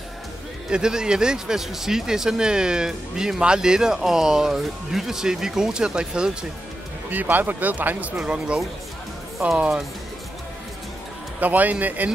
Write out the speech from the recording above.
Ja, jeg ved ikke, hvad jeg skal sige. Det er sådan, vi er meget lette at lytte til. Vi er gode til at drikke fadøl til. Vi er bare et par glade drenge, der spiller rock and roll. Og der var en anden.